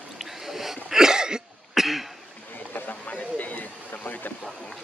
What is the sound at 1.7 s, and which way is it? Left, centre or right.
Cough, centre.